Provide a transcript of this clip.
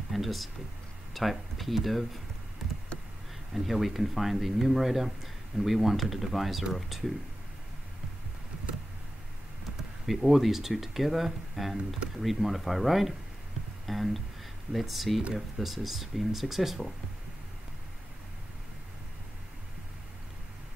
And just type pdiv, and here we can find the numerator, and we wanted a divisor of 2. We OR these two together and read, modify, write, and let's see if this has been successful.